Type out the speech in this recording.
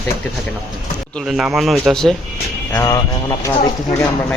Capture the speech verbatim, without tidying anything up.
দেখতে থাকেন আপনি। বোতলটা নামানো হইতাছে, এখন আপনারা দেখতে থাকেন আমরা।